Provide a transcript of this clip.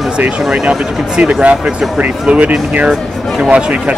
Right now, but you can see the graphics are pretty fluid in here. You can watch me catch